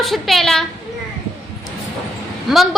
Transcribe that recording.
औषध प्यायला मग.